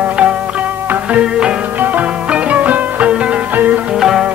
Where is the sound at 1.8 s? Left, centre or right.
Right.